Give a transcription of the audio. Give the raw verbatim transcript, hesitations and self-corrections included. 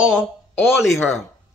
Or only her.